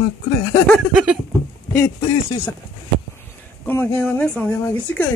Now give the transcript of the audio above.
真っ暗や。よいしょよいしょ。この辺はね、その山岸会。